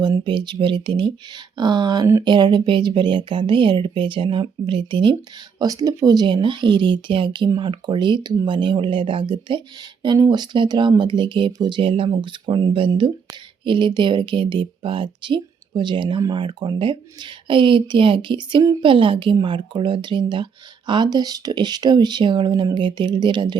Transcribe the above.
ಒಂದು ಪೇಜ್ ಬರಿತೀನಿ, 2 ಪೇಜ್ ಬರೆಯೋಕ್ಕಾದರೆ 2 ಪೇಜನ್ನು ಬರಿತೀನಿ. ಹೊಸ್ಲು ಪೂಜೆಯನ್ನು ಈ ರೀತಿಯಾಗಿ ಮಾಡ್ಕೊಳ್ಳಿ, ತುಂಬಾ ಒಳ್ಳೆಯದಾಗುತ್ತೆ. ನಾನು ಹೊಸ್ಲ ಹತ್ರ ಮೊದಲಿಗೆ ಪೂಜೆ ಎಲ್ಲ ಮುಗಿಸ್ಕೊಂಡು ಬಂದು ಇಲ್ಲಿ ದೇವರಿಗೆ ದೀಪ ಹಚ್ಚಿ ಪೂಜೆಯನ್ನು ಮಾಡಿಕೊಂಡೆ. ಈ ರೀತಿಯಾಗಿ ಸಿಂಪಲ್ಲಾಗಿ ಮಾಡ್ಕೊಳ್ಳೋದ್ರಿಂದ ಆದಷ್ಟು ಎಷ್ಟೋ ವಿಷಯಗಳು ನಮಗೆ ತಿಳಿದಿರೋದ್ರಿಂದ.